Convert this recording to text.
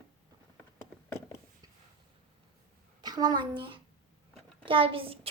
Tamam anne. Gel biz.